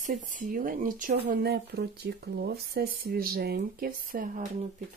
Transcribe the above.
Все ціле, нічого не протікло, все свіженьке, все гарно.